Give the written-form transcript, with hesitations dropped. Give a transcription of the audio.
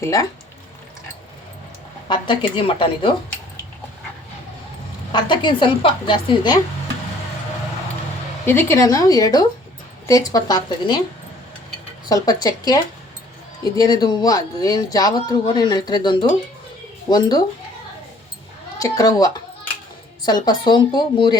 ಇಲ್ಲ. ಅರ್ಧ KG mutton ಇದು. ಅರ್ಧಕ್ಕೆ ಸ್ವಲ್ಪ ಜಾಸ್ತಿ ಇದೆ. ಇದಕ್ಕೆ ನಾನು 2 ತೇಜ್ಪತ್ತ ಹಾಕ್ತಾಯಿದ್ದೀನಿ. ಸ್ವಲ್ಪ ಚಕ್ಕೆ, ಇದೇನಿದು ಹೂವು, ಅದು ಏನು ಜಾವತ್ರ ಹೂವು ಏನು ಹೇಳ್ತಾರೆ, ಇದೊಂದು ಒಂದು ಚಕ್ರ ಹೂವು, ಸ್ವಲ್ಪ ಸೋಂಪು, 3.